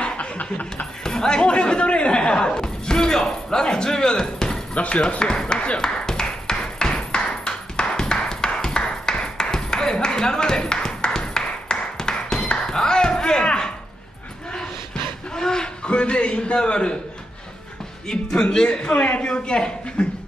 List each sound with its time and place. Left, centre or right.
0.0 s snicker: left
1.0 s speech: centre
4.7 s a sound: left
15.3 s a sound: centre
15.9 s a man's voice: left
18.0 s a man's voice: left